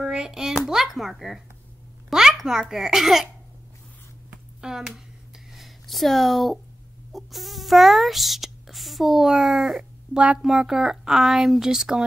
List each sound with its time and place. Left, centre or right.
0.0 s a child's voice: centre
2.0 s a sound: centre
2.7 s speech: centre
4.6 s speech: centre
10.1 s a child's voice: centre